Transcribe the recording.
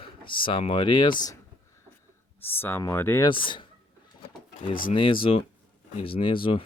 Саморез, саморез. І знизу.